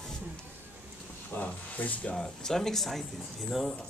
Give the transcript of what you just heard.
Wow, praise God. So I'm excited.